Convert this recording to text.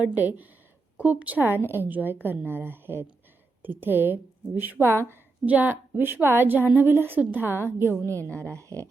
Birthday खूप छान enjoy करणार आहेत. तिथे विश्वा जान्हवीला सुद्धा घेऊन येणार आहे.